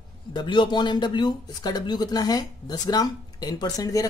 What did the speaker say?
W upon MW, इसका W कितना है 10 ग्राम, 10% दे।